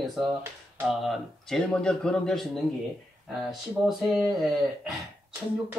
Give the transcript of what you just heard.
중에서 제일 먼저 거론될 수 있는 게 15세 1600.